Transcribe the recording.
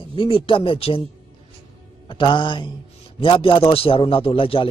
မိမိတပ်မက်ခြင်းအတိုင်း များပြားသောဆရာတို့နောက်သို့ လိုက်ကြလ